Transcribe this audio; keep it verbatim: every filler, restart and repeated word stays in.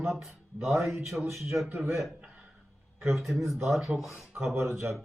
Daha iyi çalışacaktır ve köfteniz daha çok kabaracaktır.